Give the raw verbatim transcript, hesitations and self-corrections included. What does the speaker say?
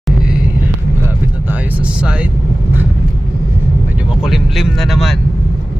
Okay, malapit na tayo sa site. Medyo makulimlim na naman.